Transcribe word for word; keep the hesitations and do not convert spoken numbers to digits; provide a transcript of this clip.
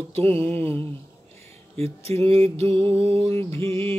तुम इतनी दूर भी।